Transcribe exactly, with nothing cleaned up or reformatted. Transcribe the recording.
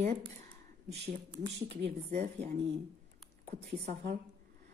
ماشي ماشي كبير بزاف، يعني كنت في سفر.